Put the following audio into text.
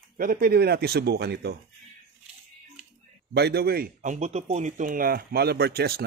Pero pwede rin natin subukan ito. By the way, ang buto po nitong Malabar chestnut